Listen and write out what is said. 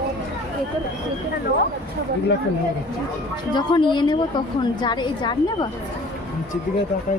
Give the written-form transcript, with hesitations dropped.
যখন ইয়ে নেবো তখন জার, এই জার নেবো। নিচের দিকে তাকায়।